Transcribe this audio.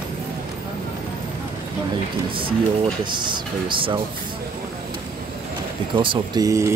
Now you can see all this for yourself. Because of the